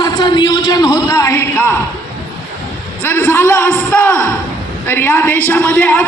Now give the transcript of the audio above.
नियोजन होत आहे का? जर झालं असतं तर या देशामध्ये आज.